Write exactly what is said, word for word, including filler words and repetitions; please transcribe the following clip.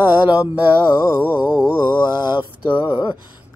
A mel after.